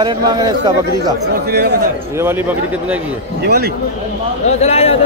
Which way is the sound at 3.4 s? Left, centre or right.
Right.